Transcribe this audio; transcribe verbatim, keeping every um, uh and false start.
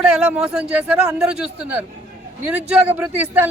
ఎలా మోసం చేశారో అందరూ చూస్తున్నారు. నిరుద్యోగ భృతి ఇస్తాను.